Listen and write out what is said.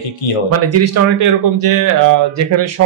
কি কি হয়? মানে জিনিসটা অনেকটা এরকম যে যেখানে সব।